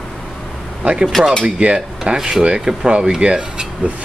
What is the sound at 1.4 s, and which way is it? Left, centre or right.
Speech, right.